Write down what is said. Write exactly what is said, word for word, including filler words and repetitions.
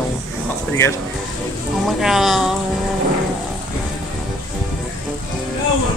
That's pretty good. Oh my god.